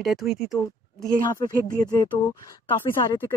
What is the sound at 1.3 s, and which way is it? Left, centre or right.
Speech, left.